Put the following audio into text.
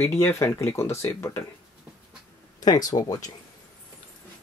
PDF and click on the save button. Thanks for watching.